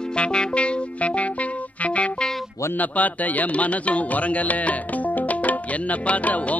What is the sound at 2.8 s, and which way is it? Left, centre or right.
Speech, left.